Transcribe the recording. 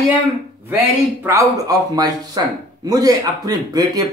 I am very proud of my son. मुझे अपने बेटे।